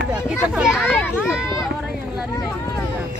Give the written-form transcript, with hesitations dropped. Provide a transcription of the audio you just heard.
Kita dua orang yang lari naik.